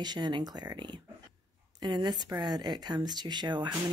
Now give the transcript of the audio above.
And clarity. And in this spread, it comes to show how many